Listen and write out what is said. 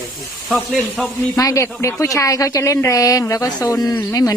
ชอบเล่นชอบมี ไม่เด็กเด็กผู้ชายเขาจะเล่นแรงแล้วก็ซนไม่เหมือน